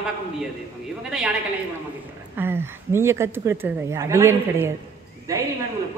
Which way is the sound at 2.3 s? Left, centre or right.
Centre.